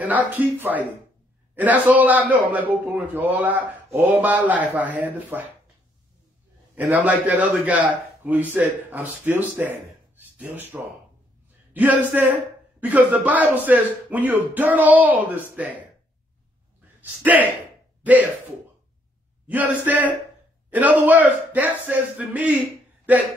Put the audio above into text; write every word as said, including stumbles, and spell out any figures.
And I keep fighting. And that's all I know. I'm like Oprah Winfrey, all I, all my life I had to fight. And I'm like that other guy who he said, I'm still standing, still strong. Do you understand? Because the Bible says when you have done all to stand, stand therefore. You understand? In other words, that says to me that